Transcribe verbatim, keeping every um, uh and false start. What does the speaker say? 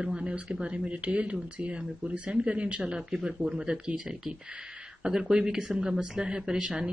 करवाना है, उसके बारे में डिटेल जो सी है हमें पूरी सेंड करें, इंशाल्लाह आपकी भरपूर मदद की जाएगी। अगर कोई भी किस्म का मसला है, परेशानी।